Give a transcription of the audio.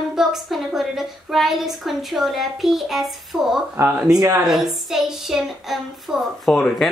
Unbox பண்ண போறது wireless controller PS4. நீங்க யாரு? PlayStation 4. 4 இருக்கு.